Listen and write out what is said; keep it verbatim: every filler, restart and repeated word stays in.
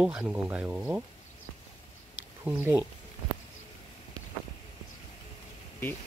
하는 건가요? 풍뎅이.